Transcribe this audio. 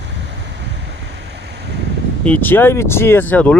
이 GI 비치에서 제가 놀.